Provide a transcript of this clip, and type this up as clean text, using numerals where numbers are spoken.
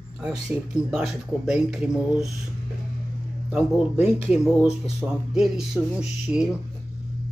Aí eu sei que embaixo ficou bem cremoso. Tá um bolo bem cremoso, pessoal. Delicioso, um cheiro.